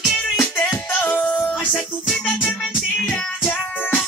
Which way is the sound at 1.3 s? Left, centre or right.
Left.